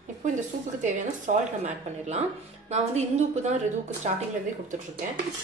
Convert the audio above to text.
இப்போ இந்த சூப்புக்கு தேவையான சால்ட் நம்ம ஆட் பண்ணிடலாம். நான் வந்து இந்து உப்பு தான் ரிதுவுக்கு ஸ்டார்டிங்லேருந்தே கொடுத்துட்ருக்கேன்.